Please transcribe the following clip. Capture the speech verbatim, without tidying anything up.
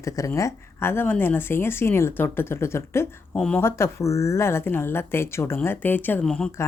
எடுத்துக்கிறேங்க. அதை வந்து என்ன செய்யுங்க, சீனியில் தொட்டு தொட்டு தொட்டு உங்கள் முகத்தை ஃபுல்லாக எல்லாத்தையும் நல்லா தேய்ச்சி விடுங்க. தேய்ச்சி அது முகம்.